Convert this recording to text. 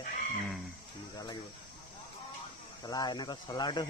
মজা লাগিব। চালা এনেকুৱা চলাৰটো।